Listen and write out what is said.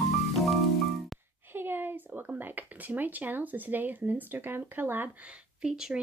Hey guys, welcome back to my channel. So today is an Instagram collab featuring